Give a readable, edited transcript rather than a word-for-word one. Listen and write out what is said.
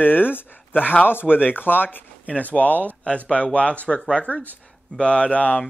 Is The House with a Clock in Its Walls. That's by Waxwork Records. But